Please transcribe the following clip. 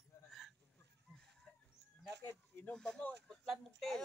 Nakit, inom pa mo, putlan mo tail.